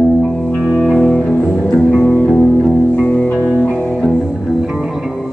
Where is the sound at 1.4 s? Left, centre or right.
Left.